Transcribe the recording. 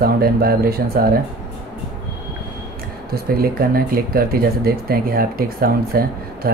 Sound and vibrations आ रहा है, तो इस पर क्लिक करना है। क्लिक करते जैसे देखते हैं कि हैप्टिक साउंड्स हैं, तो।